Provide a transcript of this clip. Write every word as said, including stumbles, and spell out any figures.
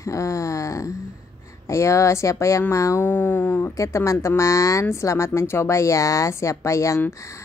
Uh, ayo siapa yang mau? Oke teman-teman, selamat mencoba ya. Siapa yang